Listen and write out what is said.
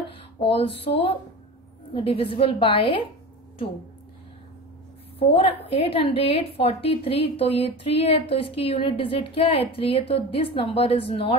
also divisible by 2. 843, तो ये 3 है, तो इसकी यूनिट डिजिट क्या है? 3 है, तो this number is not